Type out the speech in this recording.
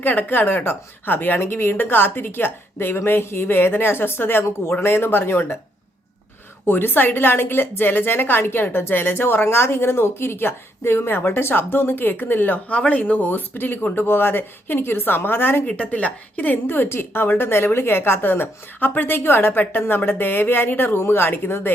കിടക്കുകയാണ് കേട്ടോ. ഹബിയാണെങ്കിൽ വീണ്ടും കാത്തിരിക്കുക, ദൈവമേ ഈ വേദന അസ്വസ്ഥത അങ്ങ് കൂടണേന്നും പറഞ്ഞുകൊണ്ട്. ഒരു സൈഡിലാണെങ്കിൽ ജലജേനെ കാണിക്കാണ് കേട്ടോ. ജലജ ഉറങ്ങാതെ ഇങ്ങനെ നോക്കിയിരിക്കുക. ദൈവമേ അവളുടെ ശബ്ദമൊന്നും കേൾക്കുന്നില്ലല്ലോ, അവളെ ഇന്ന് ഹോസ്പിറ്റലിൽ കൊണ്ടുപോകാതെ എനിക്കൊരു സമാധാനം കിട്ടത്തില്ല, ഇതെന്തു പറ്റി അവളുടെ നിലവിളി കേൾക്കാത്തതെന്ന്. അപ്പോഴത്തേക്കുമാണ് പെട്ടെന്ന് നമ്മുടെ ദേവയാനിയുടെ റൂം കാണിക്കുന്നത്.